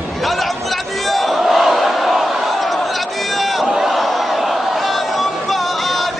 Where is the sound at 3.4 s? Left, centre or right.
Centre.